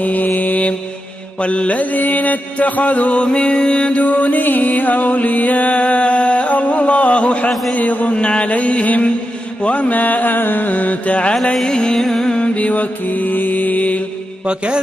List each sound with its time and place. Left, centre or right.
0.0 s mantra: left
1.4 s mantra: left
4.0 s music: left
7.7 s mantra: left
11.6 s music: left
12.5 s music: left
14.4 s mantra: right